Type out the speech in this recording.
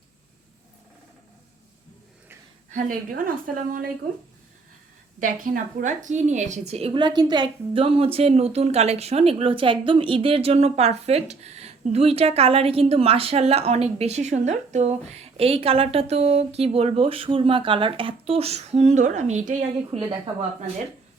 Hello everyone, আসসালামু আলাইকুম। দেখেন আপুরা কি নিয়ে এসেছে, এগুলা কিন্তু একদম হচ্ছে নতুন কালেকশন। এগুলো হচ্ছে একদম ঈদের জন্য পারফেক্ট। দুইটা কালারই কিন্তু মাশাআল্লাহ অনেক বেশি সুন্দর। তো এই কালারটা তো কি বলবো, সুরমা কালার, এত সুন্দর। আমি এটাই আগে খুলে দেখাবো আপনাদের।